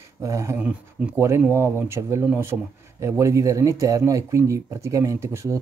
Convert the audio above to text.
Un cuore nuovo, un cervello nuovo, insomma, vuole vivere in eterno e quindi praticamente questo